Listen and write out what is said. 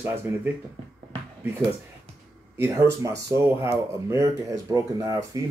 Besides being a victim. Because it hurts my soul how America has broken our females.